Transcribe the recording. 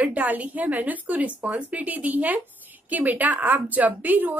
डाली है, मैंने उसको रिस्पॉन्सिबिलिटी दी है कि बेटा आप जब भी रोज।